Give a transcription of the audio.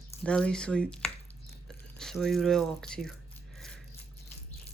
Дали свою реакцію.